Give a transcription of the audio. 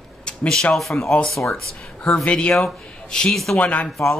Michelle from Allsorts, her video, she's the one I'm following.